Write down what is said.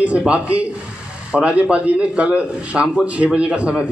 से बात की और राज्यपाल जी ने कल शाम को 6 बजे का समय।